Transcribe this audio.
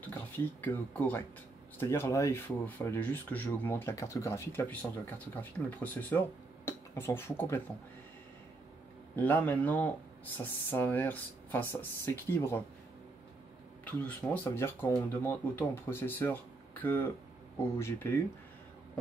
Graphique correcte. C'est-à-dire là, il fallait juste que je augmente la carte graphique, la puissance de la carte graphique, mais le processeur, on s'en fout complètement. Là maintenant, ça s'inverse, enfin ça s'équilibre tout doucement. Ça veut dire qu'on demande autant au processeur que au GPU.